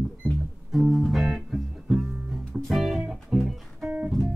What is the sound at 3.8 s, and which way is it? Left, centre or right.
Music, right.